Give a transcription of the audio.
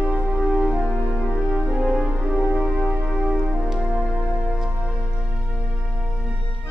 (no speech)